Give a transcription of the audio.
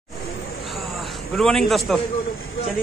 Good morning दोस्तों, चलिए।